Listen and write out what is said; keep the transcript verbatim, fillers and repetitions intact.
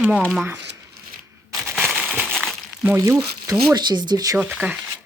Мама. Мою творчість, дівчатка.